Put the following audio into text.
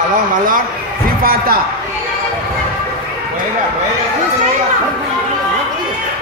Balón, balón, sin falta. Juega, juega.